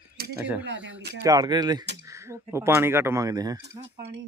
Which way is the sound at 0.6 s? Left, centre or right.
Right.